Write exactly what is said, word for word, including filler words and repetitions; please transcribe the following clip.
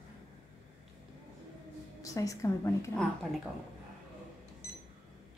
Size கம்மி பண்ணிக்கிறேன். ஆ, பண்ணிக்கோங்க.